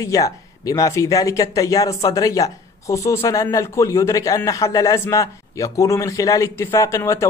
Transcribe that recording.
بما في ذلك التيار الصدري، خصوصا أن الكل يدرك أن حل الأزمة يكون من خلال اتفاق.